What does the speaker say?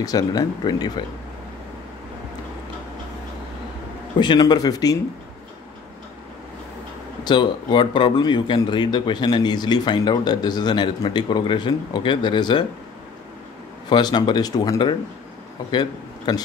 625. Question number 15. It's a word problem. You can read the question and easily find out that this is an arithmetic progression. Okay, there is a first number is 200. Okay,